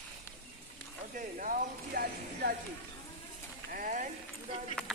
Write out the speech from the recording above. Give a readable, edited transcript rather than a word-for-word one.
Okay, now uchi ashi dachi. And.